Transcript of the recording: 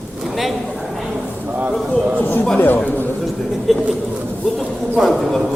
Чуть влево. Бо тут окупанти.